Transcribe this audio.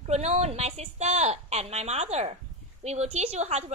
ครูนุ่น my sister and my mother. We will teach you how to.